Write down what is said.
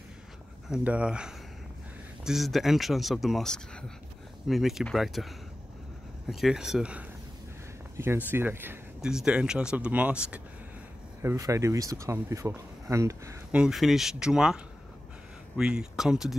And this is the entrance of the mosque. Let me make it brighter. Okay, so you can see, like, this is the entrance of the mosque. Every Friday we used to come before, and when we finish Jumah, we come to